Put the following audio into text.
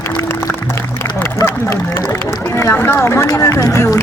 네, 양가 어머님을 뵈니.